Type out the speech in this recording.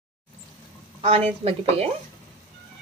Onions మగ్గిపోయాయి.